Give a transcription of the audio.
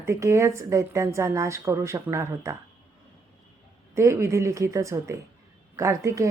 कार्तिकेयच दैत्यांचा नाश करू शकणार होता. ते विधिलिखितच होते. कार्तिकेय.